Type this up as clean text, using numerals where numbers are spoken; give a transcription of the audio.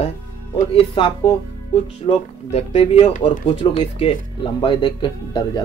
है। और इस सांप को कुछ लोग देखते भी है और कुछ लोग इसके लंबाई देख कर डर जाते।